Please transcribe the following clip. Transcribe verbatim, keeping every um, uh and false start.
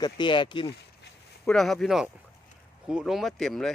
กระเตียกิน พูดนะครับพี่น้อง ขุลงมาเต็มเลย